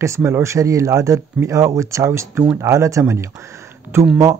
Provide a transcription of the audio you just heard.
قسمة العشرية للعدد 169 على 8، ثم.